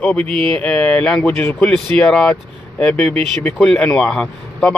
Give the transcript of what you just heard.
OBD languages وكل السيارات بكل أنواعها. طبعا.